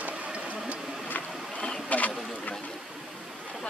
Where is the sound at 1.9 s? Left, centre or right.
Left.